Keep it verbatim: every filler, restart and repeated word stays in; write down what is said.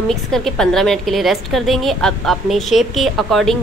Mix करके पंद्रह minute के लिए रेस्ट कर देंगे। अब अपने शेप के अकॉर्डिंग।